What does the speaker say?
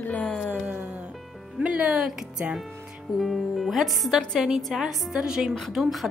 من الكتان. وهذا الصدر تاني تاعه الصدر جاي مخدوم.